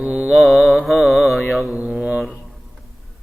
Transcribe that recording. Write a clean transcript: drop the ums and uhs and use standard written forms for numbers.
Allah'a yalvar.